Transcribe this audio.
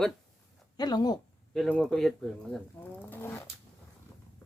เฮ็ดละโงก เฮ็ดละโงกกับเฮ็ดเผิ่งว่าซั่น โอ้